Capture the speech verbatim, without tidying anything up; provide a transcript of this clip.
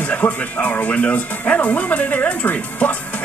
Equipped with power windows and illuminated entry. Plus,